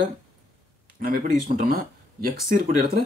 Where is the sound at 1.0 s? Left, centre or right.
Right.